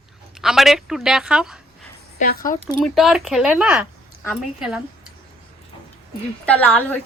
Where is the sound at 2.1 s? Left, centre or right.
Left.